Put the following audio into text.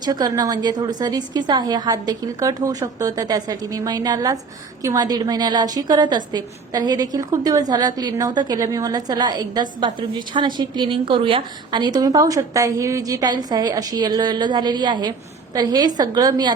करणं म्हणजे थोडंसं रिस्कीच आहे, हात देखील कट होऊ शकतो. तर त्यासाठी मी महिन्यालाच किंवा 1.5 महिन्याला अशी करत असते. तर हे देखील खूप दिवस झालं क्लीन नव्हतं केलं. मी मला चला एकदाच बाथरूमची छान अशी क्लिनिंग करूया. आणि तुम्ही पाहू शकता, ही जी टाईल्स आहे अशी येलो येलो झालेली आहे. तर हे सगळं मी